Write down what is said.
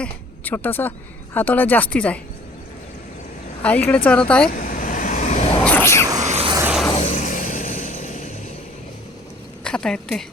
छोटासा, हा थोडा जास्तीच आहे. हा इकडे चरत आहे, खात आहेत ते.